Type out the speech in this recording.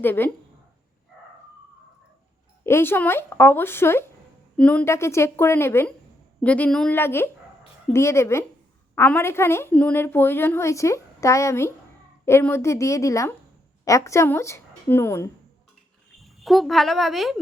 দেবেন। এই সময় অবশ্যই নুনটাকে চেক করে নেবেন, যদি নুন লাগে দিয়ে দেবেন। আমার এখানে নুনের প্রয়োজন হয়েছে, তাই আমি এর মধ্যে দিয়ে দিলাম 1 চামচ নুন। খুব ভালোভাবে।